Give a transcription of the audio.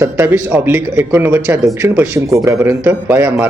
27/89च्या दक्षिण पश्चिम कोपऱ्यापर्यंत वाया.